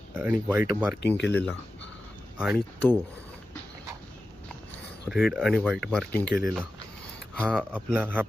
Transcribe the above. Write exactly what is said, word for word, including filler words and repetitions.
आणि white marking केलेला आणि तो रेड आणि व्हाईट मार्किंग केलेला हा आपला हा.